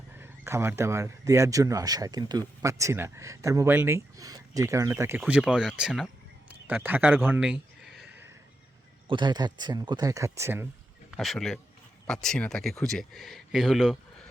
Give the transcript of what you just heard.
খাবার দাবার দেওয়ার জন্য আসা, কিন্তু পাচ্ছি না। তার মোবাইল নেই, যে কারণে তাকে খুঁজে পাওয়া যাচ্ছে না। তার থাকার ঘর নেই, কোথায় থাকছেন, কোথায় খাচ্ছেন, আসলে পাচ্ছি না তাকে খুঁজে। এই হলো।